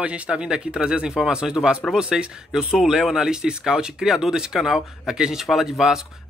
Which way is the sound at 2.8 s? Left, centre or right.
Centre.